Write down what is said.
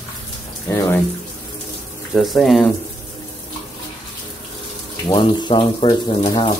Anyway, just saying, one strong person in the house.